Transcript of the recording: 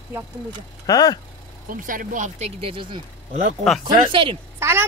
Yaptım hocam. Ha? Komiserim bu hafta gideceğiz. Valla komiser. Komiserim. Selam.